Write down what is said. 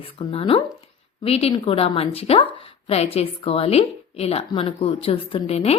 తీసుకున్నాను. వీటిని కూడా మంచిగా ఫ్రై చేసుకోవాలి. ఇలా మనకు చూస్తుంటేనే.